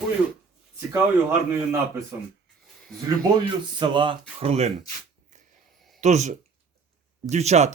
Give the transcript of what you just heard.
Такою цікавою гарною написом "З любов'ю з села Хрулин". Тож, дівчата.